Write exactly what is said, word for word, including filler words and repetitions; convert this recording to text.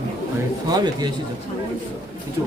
아니, 성함이 어떻게 되시죠? 이쪽.